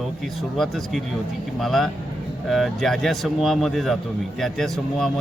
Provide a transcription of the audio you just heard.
की सुरुवातच केली होती की मला ज्या ज्या समूहामध्ये जातो मी त्या त्या समूहामध्ये.